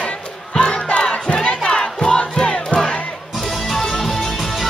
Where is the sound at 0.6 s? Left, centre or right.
Left.